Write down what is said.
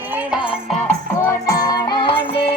நன்னா ஓ நானே.